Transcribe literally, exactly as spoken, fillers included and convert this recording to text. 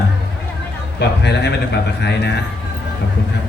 ปลอดภัยแล้วให้มันเป็นป่าตะไคร้นะ ขอบคุณครับ